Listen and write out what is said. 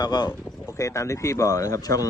ก็โอเคตามที่พี่บอกนะครับ ช่อง